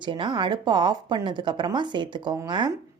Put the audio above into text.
அடுப்பை ஆஃப் பண்ணதுக்கப்புறமா சேர்த்துக்கோங்க.